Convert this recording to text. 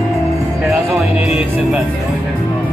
Okay, that was only an 88 cent bet, so only $50.